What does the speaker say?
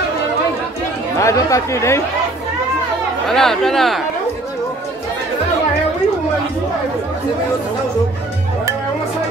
Mais uma partida, hein? Vai lá, vai lá.